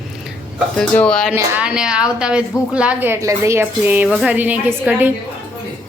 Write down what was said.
તો જો, અને આને આવતા વેત ભૂખ લાગે એટલે દયા ફૂઈ વઘારી નાખીશ કઢી.